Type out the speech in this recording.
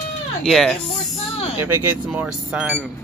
Yes. More sun. If it gets more sun.